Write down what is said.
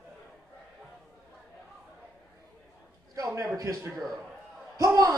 It's called Never Kissed a Girl. 1,